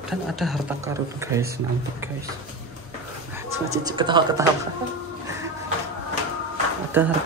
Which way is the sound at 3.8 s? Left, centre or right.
Centre.